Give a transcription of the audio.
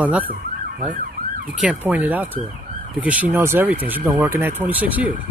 Nothing, right? You can't point it out to her because she knows everything. She's been working there 26 years.